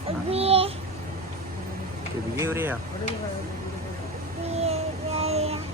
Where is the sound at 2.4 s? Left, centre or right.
Centre.